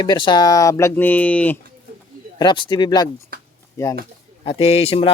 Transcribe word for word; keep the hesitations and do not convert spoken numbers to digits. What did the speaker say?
Sa vlog ni Raps T V Vlog. Yan. At eh, simula.